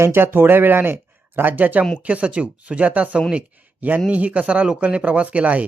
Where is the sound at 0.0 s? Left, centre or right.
Right.